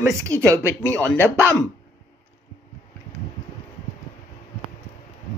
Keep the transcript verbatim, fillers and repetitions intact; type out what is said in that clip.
Mosquito bit me on the bum.